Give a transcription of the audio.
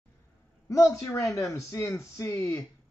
Multi-random CNC.